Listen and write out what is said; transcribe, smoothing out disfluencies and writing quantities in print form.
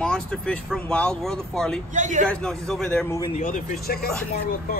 Monster fish from Wild World of Farley. You guys know he's over there moving the other fish. Check out the Marlboro car.